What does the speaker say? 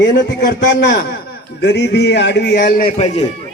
मेहनती करताना गरिबी आडवी यायला नाही पाहिजे.